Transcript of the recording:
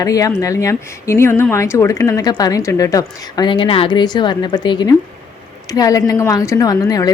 അറിയാം, എന്നാലും ഞാൻ ഇനിയൊന്നും വാങ്ങിച്ചു കൊടുക്കണമെന്നൊക്കെ പറഞ്ഞിട്ടുണ്ട് കേട്ടോ. അവനങ്ങനെ ആഗ്രഹിച്ച് പറഞ്ഞപ്പോഴത്തേക്കിനും രാവിലെ അങ്ങ് വാങ്ങിച്ചുകൊണ്ട് വന്നതേ ഉള്ളൂ.